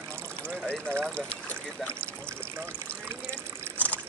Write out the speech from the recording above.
Ahí nadando, cerquita.